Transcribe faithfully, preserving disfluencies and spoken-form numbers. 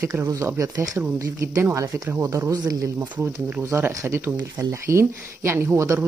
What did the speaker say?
فكرة رز أبيض فاخر ونضيف جدا، وعلى فكرة هو ده الرز اللي المفروض ان الوزارة اخدته من الفلاحين، يعني هو ده الرز.